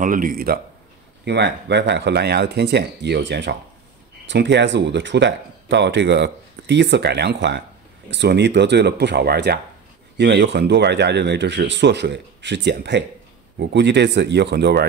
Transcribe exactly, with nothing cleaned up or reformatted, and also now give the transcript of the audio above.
成了铝的。另外，WiFi 和蓝牙的天线也有减少。从 P S 五的初代到这个第一次改良款，索尼得罪了不少玩家，因为有很多玩家认为这是缩水，是减配。我估计这次也有很多玩。